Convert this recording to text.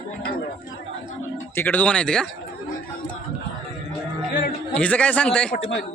तिकडे दोन आहेत का? हिचं काय सांगताय?